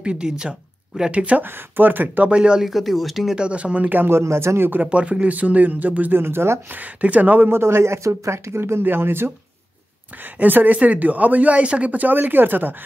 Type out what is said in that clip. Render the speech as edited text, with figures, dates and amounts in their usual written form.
दिन्छ। कुरा ठिक छ, पर्फेक्ट। तपाईँले अलिकति होस्टिङ यताउता सम्बन्धी काम गर्नुभएको छ नि, यो कुरा पर्फेक्टली सुन्दै हुनुहुन्छ, बुझ्दै हुनुहुन्छ होला, ठिक छ। नभए म तपाईँलाई एक्चुअल प्र्याक्टिकली पनि देखाउने छु। एन्सर यसरी दियो। अब यो आइसकेपछि अब यसले के गर्छ त?